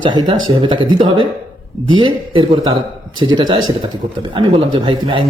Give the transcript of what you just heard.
চাহিদা সেভাবে তাকে দিতে হবে, দিয়ে এরপরে তার সে যেটা চায় সেটা তাকে করতে হবে। আমি বললাম যে ভাই, তুমি আইন